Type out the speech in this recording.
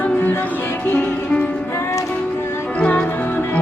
그런 얘기.